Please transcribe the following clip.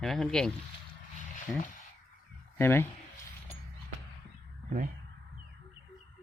ใช่ไหมคนเก่ง ฮะ ใช่ไหม ใช่ไหม